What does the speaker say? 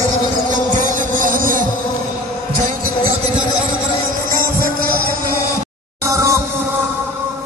Orang-orang yang zalim ya Allah. Jauhkan kami dari orang-orang yang munafik ya Allah. Ya Rabb.